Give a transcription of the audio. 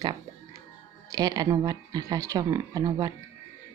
กับ แอดอนุวัฒน์นะคะ ช่องอนุวัฒน์